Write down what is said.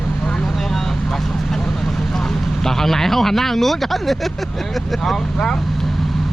แต่ทางไหนเขาหันหน้าทางนู้นกัน หนึ่งสองสาม